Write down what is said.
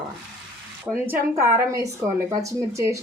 కొంచెం కారం వేసుకోవాలి. పచ్చిమిర్చి.